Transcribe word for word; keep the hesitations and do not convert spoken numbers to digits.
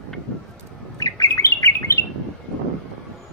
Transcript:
(no speech)